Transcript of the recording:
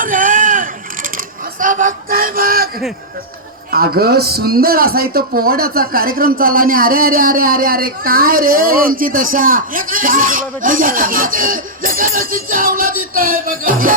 असा बघताय बघ. अगं, सुंदर असा इथं पोवाड्याचा कार्यक्रम चालला आणि अरे अरे अरे अरे अरे, काय रे यांची दशा काय? एकादशीच्या अवलादीत आहे बघा.